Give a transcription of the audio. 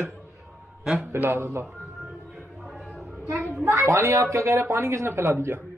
हैं? पिला दो, ला। पानी आप क्या कह रहे हैं, पानी किसने फैला दिया?